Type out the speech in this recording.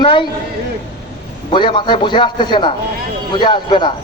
নাই? বুঝে মাথায় বুঝে আসতেছে না, বুঝে আসবে না।